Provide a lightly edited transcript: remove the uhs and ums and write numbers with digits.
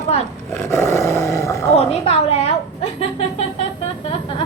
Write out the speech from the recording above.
ก่อน โอ้นี่เบาแล้ว